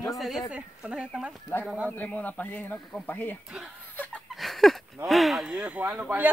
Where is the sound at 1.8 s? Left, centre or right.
Left.